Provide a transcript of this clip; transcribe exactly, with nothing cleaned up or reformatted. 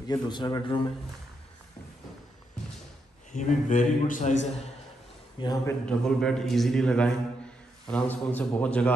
ये दूसरा बेडरूम है, ये भी very good size है। यहाँ पे double bed easily लगाएं आराम से, से बहुत जगह।